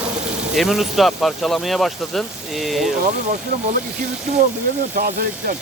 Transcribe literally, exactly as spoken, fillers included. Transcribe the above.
Emin Usta, parçalamaya başladın. Ee, Abi baksana balık iki büklüm oldu, görüyor musun? Tazelikten.